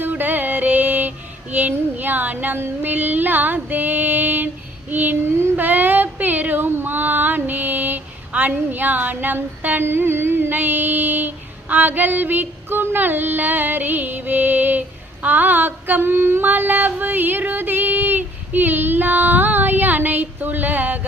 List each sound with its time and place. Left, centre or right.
0.0 s music: right
2.6 s female singing: right
4.9 s child singing: right
5.5 s a sound: right